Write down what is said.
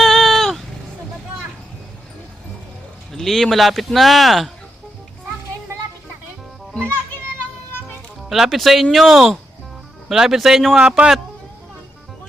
Dali, malapit na. Sa akin, malapit sa akin. Malaki na lang ang akin. Malapit sa inyo. Malapit sa inyong apat.